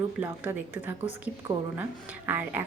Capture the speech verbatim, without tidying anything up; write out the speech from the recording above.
ব্লগটা দেখতে থাকো, স্কিপ করো না। আর।